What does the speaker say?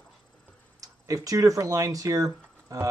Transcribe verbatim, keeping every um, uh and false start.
I have two different lines here.